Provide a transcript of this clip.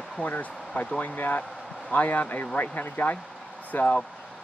Corners by doing that. I am a right-handed guy, so.